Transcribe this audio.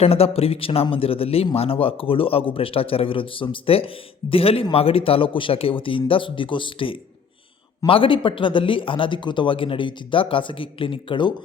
ಪಟ್ಟಣದ ಪರಿವೀಕ್ಷಣಾ ಮಂದಿರದಲ್ಲಿ ಮಾನವ ಹಕ್ಕುಗಳು ಹಾಗೂ ಭ್ರಷ್ಟಾಚಾರ ವಿರೋಧಿ ಸಂಸ್ಥೆ ದೆಹಲಿ ಮಾಗಡಿ ತಾಲೂಕು ಶಾಖೆ ವತಿಯಿಂದ ಸುದ್ದಿಗೋಷ್ಠಿ. ಮಾಗಡಿ ಪಟ್ಟಣದಲ್ಲಿ ಅನಧಿಕೃತವಾಗಿ ನಡೆಯುತ್ತಿದ್ದ ಖಾಸಗಿ ಕ್ಲಿನಿಕ್ಗಳು.